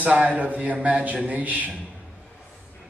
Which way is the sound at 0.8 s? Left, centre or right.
Right.